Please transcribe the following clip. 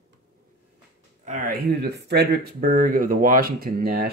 All right, he was with Fredericksburg of the Washington Nationals.